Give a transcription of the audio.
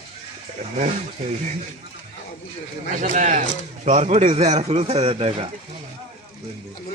সরপটি আর 16,000 টাকা।